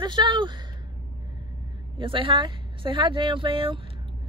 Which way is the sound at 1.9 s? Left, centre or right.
Centre.